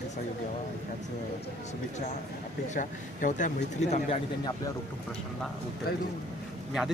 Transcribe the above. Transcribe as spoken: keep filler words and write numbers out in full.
योग्य व्हावा ह्याच शुभेच्छा, अपेक्षा. ह्या होत्या मैथिली तांबे आणि त्यांनी आपल्या रोखठोक प्रश्नांना उत्तर दिले. मी आधी.